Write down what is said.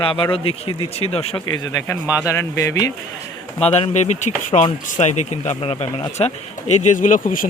আবারও দেখিয়ে দিচ্ছি দর্শক, এই যে দেখেন mother and baby ঠিক ফ্রন্ট সাইডে কিন্তু আপনারা পাবেন। আচ্ছা, এই ড্রেসগুলো খুবই সুন্দর।